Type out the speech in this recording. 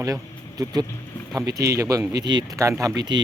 เร็ว จุด ทำพิธี อยากเบิ่งวิธีการทำพิธี